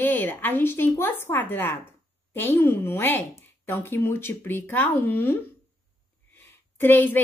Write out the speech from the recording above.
A gente tem quantos quadrados? Tem 1, não é? Então, que multiplica 1. 3 vezes